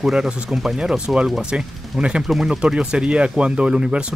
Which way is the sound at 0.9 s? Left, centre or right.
Centre.